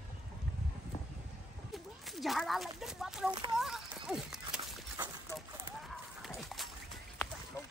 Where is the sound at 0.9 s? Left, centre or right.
Left.